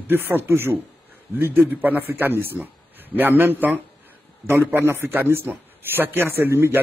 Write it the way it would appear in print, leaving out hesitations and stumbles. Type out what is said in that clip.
Défends toujours l'idée du panafricanisme. Mais en même temps, dans le panafricanisme, chacun a ses limites. Il y a